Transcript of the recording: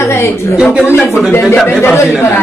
Ken nan ko de benda be fa fe na.